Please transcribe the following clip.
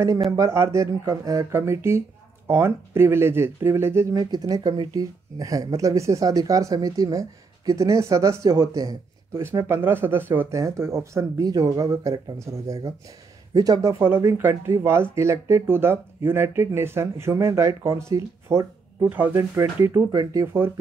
Many member are there in committee on privileges? Privileges में कितने committee हैं, मतलब विशेषाधिकार समिति में कितने सदस्य होते हैं? तो इसमें 15 सदस्य होते हैं, तो ऑप्शन बी जो होगा वो करेक्ट आंसर हो जाएगा। Which of the following country was elected to the United Nation Human Right Council for 2022-24?